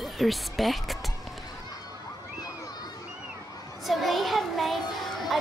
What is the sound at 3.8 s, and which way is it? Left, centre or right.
Child singing, centre.